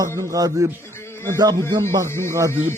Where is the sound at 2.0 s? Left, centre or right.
Left.